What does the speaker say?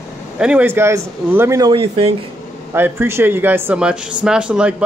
Anyways, guys, let me know what you think. I appreciate you guys so much. Smash the like button.